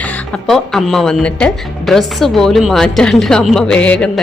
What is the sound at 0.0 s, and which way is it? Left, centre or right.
Speech, centre.